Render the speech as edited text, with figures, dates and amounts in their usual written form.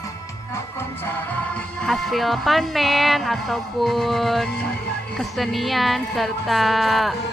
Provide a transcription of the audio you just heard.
Hasil panen ataupun kesenian serta.